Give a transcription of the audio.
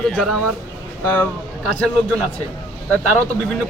যারা আমার কাছের লোকজন আছে তারাও তো বিভিন্ন।